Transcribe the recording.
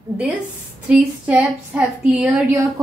These three steps have cleared your